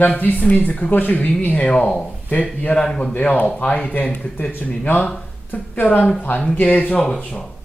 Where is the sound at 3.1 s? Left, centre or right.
Left.